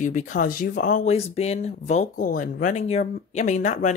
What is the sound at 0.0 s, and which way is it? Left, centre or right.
Speech, left.